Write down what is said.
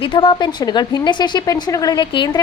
വിധവാ പെൻഷനുകൾ, ഭിന്നശേഷി പെൻഷനുകളിലെ കേന്ദ്ര